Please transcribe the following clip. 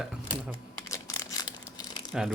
นะครับ ดู